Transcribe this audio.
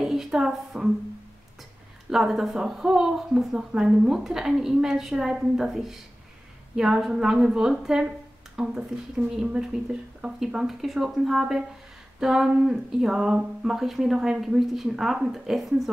Ich das und lade das auch hoch, muss noch meiner Mutter eine E-Mail schreiben, dass ich ja schon lange wollte und dass ich irgendwie immer wieder auf die Bank geschoben habe. Dann ja, mache ich mir noch einen gemütlichen Abendessen.